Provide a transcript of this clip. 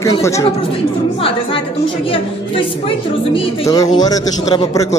Він хоче. Треба просто інформувати, знаєте, тому що є хтось спить, розумієте. То ви говорите, що треба приклад.